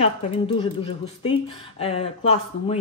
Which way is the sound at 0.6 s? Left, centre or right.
Centre.